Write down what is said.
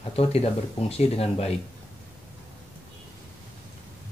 atau tidak berfungsi dengan baik.